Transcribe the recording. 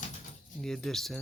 Gidersen.